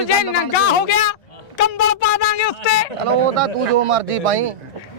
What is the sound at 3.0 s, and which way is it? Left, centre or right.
Speech, right.